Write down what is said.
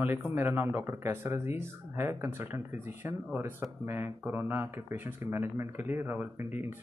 वालेकुम, मेरा नाम डॉक्टर कैसर अजीज़ है, कंसल्टेंट फिजिशियन, और इस वक्त मैं कोरोना के पेशेंट्स के मैनेजमेंट के लिए रावलपिंडी।